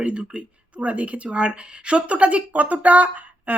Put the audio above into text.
দুটোই তোমরা দেখেছো। আর সত্যটা যে কতটা